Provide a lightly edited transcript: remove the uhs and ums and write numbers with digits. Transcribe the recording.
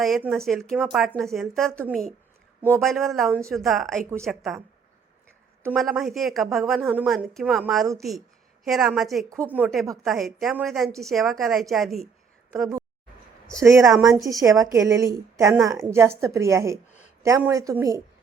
येत नसेल किंवा पाठ नसेल तर तुम्ही मोबाईलवर लावूनसुद्धा ऐकू शकता. तुम्हाला माहिती आहे का, भगवान हनुमान किंवा मारुती हे रामाचे खूप मोठे भक्त आहेत. त्यामुळे त्यांची सेवा करायच्या आधी प्रभू श्रीरामांची सेवा केलेली त्यांना जास्त प्रिय आहे. त्यामुळे तुम्ही.